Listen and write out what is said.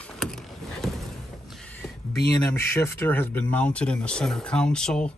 B&M shifter has been mounted in the center console.